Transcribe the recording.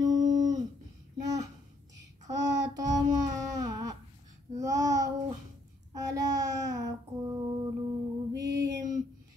ختم الله على قلوبهم.